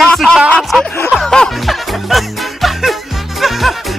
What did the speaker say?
Citat.